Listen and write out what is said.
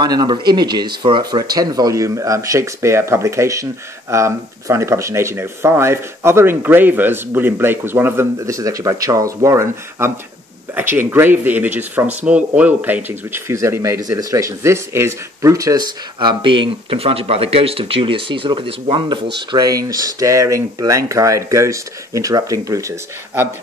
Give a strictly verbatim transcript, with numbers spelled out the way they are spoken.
A number of images for a, for a ten-volume um, Shakespeare publication, um, finally published in eighteen oh five. Other engravers, William Blake was one of them, this is actually by Charles Warren, um, actually engraved the images from small oil paintings which Fuseli made as illustrations. This is Brutus um, being confronted by the ghost of Julius Caesar. Look at this wonderful, strange, staring, blank-eyed ghost interrupting Brutus. Um,